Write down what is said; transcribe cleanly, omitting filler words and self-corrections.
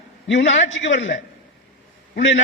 நீ ஒன்னும் ஆட்சிக்கு வரல. உன்னை.